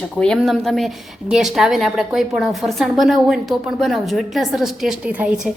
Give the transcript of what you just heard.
શકો. એમનેમ તમે ગેસ્ટ આવે ને આપણે કોઈ પણ ફરસાણ બનાવવું હોય ને તો પણ બનાવજો, એટલા સરસ ટેસ્ટી થાય છે.